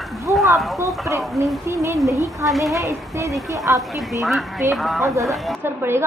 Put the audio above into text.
वो आपको प्रेगनेंसी में नहीं खाने हैं। इससे देखिए आपके बेबी पे बहुत ज़्यादा असर पड़ेगा।